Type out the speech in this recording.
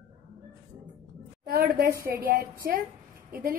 Third brush ready ஆயிடுச்சு. இதுல.